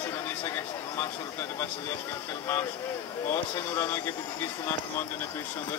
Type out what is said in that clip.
ουρανοίς, αγιασθήτω το όνομά σου, ελθέτω η βασιλεία σου, γίνεται το θέλημά σου, ως εν ουρανώ και επί της γης. Τον άρτυμα των επίσεων δός.